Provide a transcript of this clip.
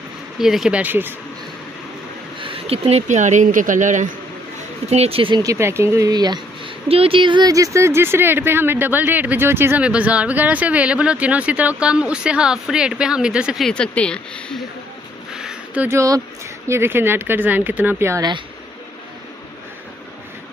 ये देखिए बेडशीट्स कितने प्यारे इनके कलर हैं, इतनी अच्छी से इनकी पैकिंग हुई हुई है। जो चीज़ जिस जिस रेट पे हमें डबल रेट पे जो चीज़ हमें बाज़ार वगैरह से अवेलेबल होती है ना, उसी तरह कम उससे हाफ रेट पे हम इधर से ख़रीद सकते हैं। तो जो ये देखिए नेट का डिज़ाइन कितना प्यारा है।